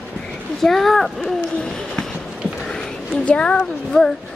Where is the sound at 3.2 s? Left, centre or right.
Centre.